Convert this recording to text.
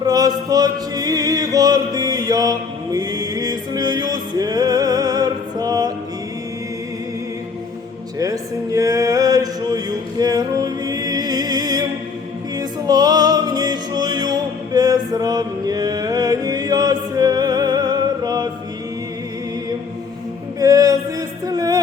Расточи гордыя мыслию сердца их, честнейшую Херувим и славнейшую без сравнения Серафим, без истления.